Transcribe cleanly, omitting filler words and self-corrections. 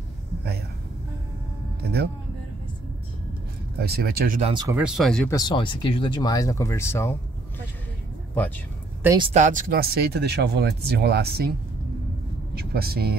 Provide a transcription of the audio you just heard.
Aí, ó. Entendeu? Agora faz sentido. Então isso aí vai te ajudar nas conversões, viu, pessoal? Isso aqui ajuda demais na conversão. Pode fazer de novo? Pode. Tem estados que não aceita deixar o volante desenrolar assim. Tipo assim,